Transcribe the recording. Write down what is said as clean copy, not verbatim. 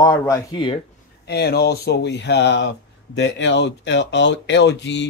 Right here, and also we have the LG.